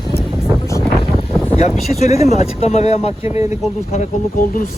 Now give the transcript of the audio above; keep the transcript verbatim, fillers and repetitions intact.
Ya bir şey söyledin mi? Açıklama veya mahkemelik oldunuz, karakolluk oldunuz.